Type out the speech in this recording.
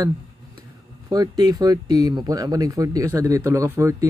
40 40 mo pun ang 40 usa diri, tulo ka 40.